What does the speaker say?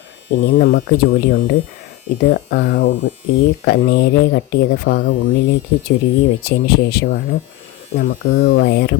ഇനിയും നമുക്ക് ജോലിയുണ്ട്. ഇത് ഈ നേരെ കട്ട് ചെയ്ത ഭാഗം ഉള്ളിലേക്ക് ചുരുകി വെച്ചതിന് ശേഷമാണ് നമുക്ക് വയറ്.